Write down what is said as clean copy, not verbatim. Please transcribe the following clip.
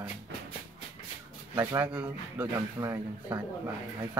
ដៃខ្លាគឺដូចដើមស្នេហ៍ចឹងសាច់បាទហើយ។